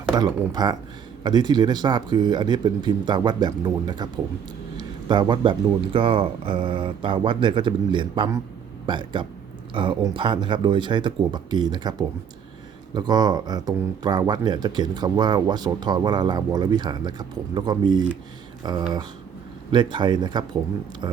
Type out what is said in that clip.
ด้านหลังองค์พระ อันนี้ที่เรียนให้ทราบคืออันนี้เป็นพิมพ์ตาวัดแบบนูนนะครับผม ตาวัดแบบนูนก็ ตาวัดเนี่ยก็จะเป็นเหรียญปั๊มแปะกับ องค์พระนะครับ โดยใช้ตะกั่วบักกีนะครับผม แล้วก็ตรงตราวัดเนี่ยจะเขียนคำว่าวัดโสธรวรารามวรวิหารนะครับผมแล้วก็มี เลขไทยนะครับผม